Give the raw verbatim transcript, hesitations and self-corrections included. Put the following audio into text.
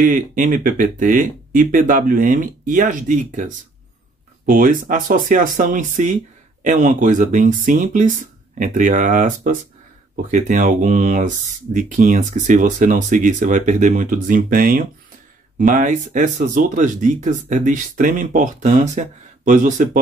M P P T, I P W M e as dicas, pois a associação em si é uma coisa bem simples, entre aspas, porque tem algumas diquinhas que se você não seguir você vai perder muito desempenho, mas essas outras dicas é de extrema importância, pois você pode